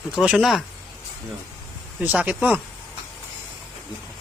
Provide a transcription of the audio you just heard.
Nag-corrosion na. Yun. Yung sakit mo.